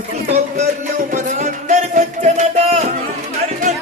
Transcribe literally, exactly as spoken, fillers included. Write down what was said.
సౌకర్యం మన అందరికొచ్చెనట.